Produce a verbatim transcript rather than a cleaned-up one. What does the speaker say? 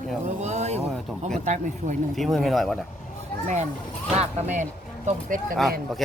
เว้ย โอ้ยต้มเป็ด เขามาตักไม่ช่วยหนึ่ง ฝีมือไม่น้อยวะเนี่ย แมนลาบก็แมนต้มเป็ดก็แมน อ่ะโอเค.